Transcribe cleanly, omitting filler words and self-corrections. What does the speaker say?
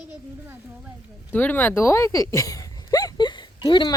ધૂળમાં ધોવાઈ ગઈ. ધૂળમાં ધોવાઈ ગઈ, ધૂળમાં.